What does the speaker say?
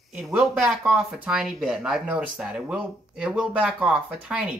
It will back off a tiny bit, and I've noticed that. It will back off a tiny